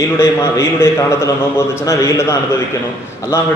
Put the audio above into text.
வெயிலுடைய காலத்தில் நோன்பு வந்துச்சுன்னா வெயிலில் தான் அனுபவிக்கணும். அல்லாஹ்.